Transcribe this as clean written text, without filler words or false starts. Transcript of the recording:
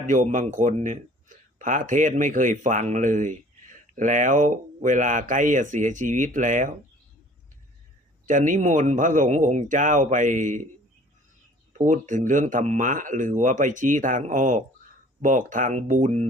โยมบางคนเนี่ย พระเทศน์ไม่เคยฟังเลย แล้วเวลาใกล้จะเสียชีวิตแล้ว จะนิมนต์พระสงฆ์องค์เจ้าไป พูดถึงเรื่องธรรมะ หรือว่าไปชี้ทางออก บอกทางบุญ